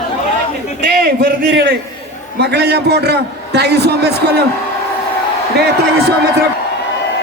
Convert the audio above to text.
ഏയ്, വെറുതെ ഇരിക്കണേ. മക്കളെ, ഞാൻ പോട്ടാ. Thank you so much Kollam. Day, thank you so much.